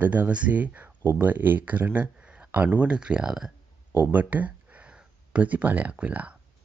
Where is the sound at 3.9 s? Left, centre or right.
Right.